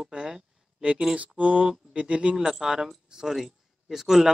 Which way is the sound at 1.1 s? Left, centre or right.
Right.